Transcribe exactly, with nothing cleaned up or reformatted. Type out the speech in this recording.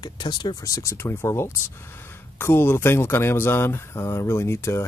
Tester for six to twenty-four volts. Cool little thing. Look on Amazon. Uh, really neat to